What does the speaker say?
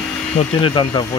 No tiene tanta fuerza.